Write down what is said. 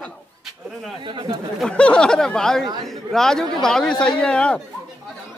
अरे भाभी, राजू की भाभी सही है यार।